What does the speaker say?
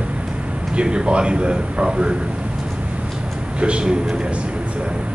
Give your body the proper cushioning, I guess you would say.